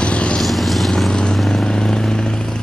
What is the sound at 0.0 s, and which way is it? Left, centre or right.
Vehicle, centre.